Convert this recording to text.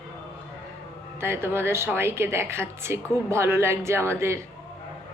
তাই তোমাদের সবাইকে দেখাচ্ছি, খুব ভালো লাগছে আমাদের।